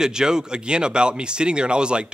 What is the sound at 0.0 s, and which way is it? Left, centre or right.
Speech, right.